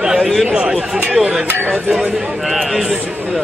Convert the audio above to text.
Oturuyor oraya. Adrenalin iyice çıktı.